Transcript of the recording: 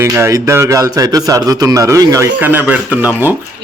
ఇంకా ఇద్దరు గర్ల్స్ అయితే సర్దుతున్నారు. ఇంకా ఇక్కడనే పెడుతున్నాము.